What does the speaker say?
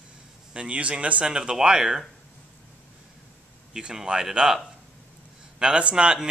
Then using this end of the wire, you can light it up. Now that's not